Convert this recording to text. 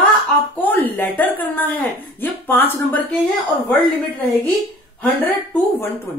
आपको लेटर करना है। ये 5 नंबर के हैं और वर्ड लिमिट रहेगी 100 to 120।